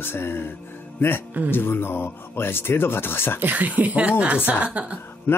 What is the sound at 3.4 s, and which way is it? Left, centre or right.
Speech, right.